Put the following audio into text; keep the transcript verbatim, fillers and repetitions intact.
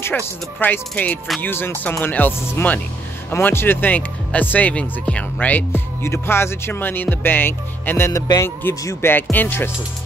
Interest is the price paid for using someone else's money. I want you to think a savings account, right? You deposit your money in the bank, and then the bank gives you back interest.